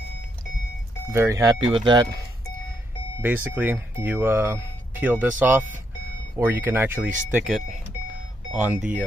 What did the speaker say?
Very happy with that. Basically, you peel this off, or you can actually stick it on the